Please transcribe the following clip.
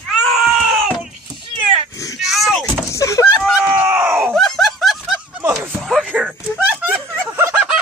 Oh, shit! Ow! Oh! Motherfucker!